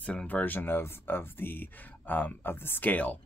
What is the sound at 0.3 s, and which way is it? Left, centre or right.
Speech, left.